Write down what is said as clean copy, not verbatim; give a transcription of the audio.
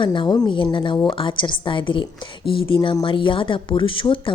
ನವಮಿಯನ್ನು ನಾವು ಆಚರಿಸ್ತಾ ಇದ್ದೀರಿ. ಈ ದಿನ ಮರ್ಯಾದ ಪುರುಷೋತ್ತಮ.